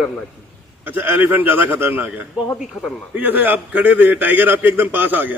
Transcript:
करना चाहिए। अच्छा, एलिफेंट ज्यादा खतरनाक है। बहुत ही खतरनाक। जैसे आप खड़े थे, टाइगर आपके एकदम पास आ गया।